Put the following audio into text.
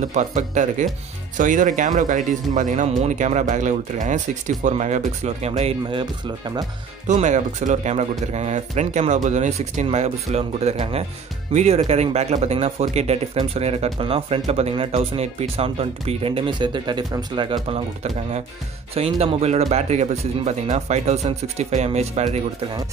பர்ஃபெக்டாக இருக்குது. ஸோ இதோட கேமரா குவாலிட்டிஸ்னு பார்த்தீங்கன்னா 3 கேமரா பேக்கில் கொடுத்துருக்காங்க. 64 மெகா பிக்சல் ஒரு camera, 8 mega pixel ஒரு camera, 2 mega pixel ஒரு கேமரா கொடுத்துருக்காங்க. ஃப்ரண்ட் கேமரா பொறுத்தவரைக்கும் 16 மெகா பிக்சல் ஒன்று கொடுத்துருக்காங்க. வீடியோ ரெக்கார்டிங் பேக்கில் பார்த்தீங்கன்னா 4K 30 frames வரையும் ரெக்கார்ட் பண்ணலாம். ஃப்ரண்ட்டில் பார்த்தீங்கன்னா 1008p 720p ரெண்டுமே சேர்த்து 30 ஃப்ரேம்ஸில் ரெக்கார்ட் பண்ணலாம் கொடுத்துருக்காங்க. ஸோ இந்த மொபைலோட பேட்டரி கெப்பாசிட்டின்னு பார்த்தீங்கன்னா 5065 mAh battery கொடுத்துருக்காங்க.